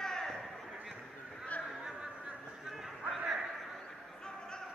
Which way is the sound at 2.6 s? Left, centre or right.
Centre.